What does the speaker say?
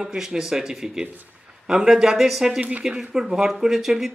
রামকৃষ্ণের সার্টিফিকেট। আমরা যাদের সার্টিফিকেটের উপর ভর করে চলি।